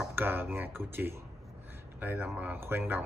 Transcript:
Cờ nhà Gucci. Đây là mà khoen đồng.